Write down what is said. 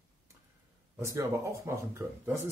Was wir aber auch machen können, das ist